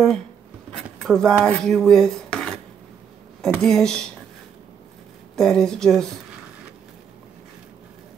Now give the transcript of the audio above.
Provides you with a dish that is just